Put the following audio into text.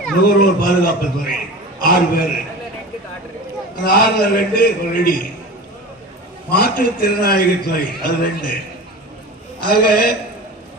நுகர்வோர் பாதுகாப்பு துறை 6 பேர். அந்த 6ல 2 ரெடி. மாற்றுத்திறனாளிகள் துறை அது 2. ஆக.